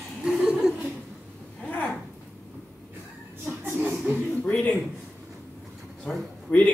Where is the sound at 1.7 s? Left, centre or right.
Centre.